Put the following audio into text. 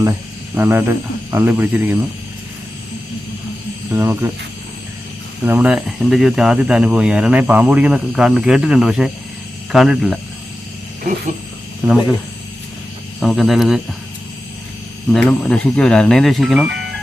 നല്ലതായിട്ട് അള്ളി പിടിച്ചിരിക്കുന്നു. ഇത് നമുക്ക് നമ്മുടെ എന്റെ ജീവിതത്തിൽ ആദ്യത്തെ അനുഭവം. ഈ അരണയെ പാമ്പ് പിടിക്കുന്ന കേട്ടിട്ടുണ്ട്, പക്ഷേ കണ്ടിട്ടില്ല. നമുക്ക് എന്തായാലും ഇത് എന്തായാലും രക്ഷിച്ച ഒരു അരണയെ രക്ഷിക്കണം.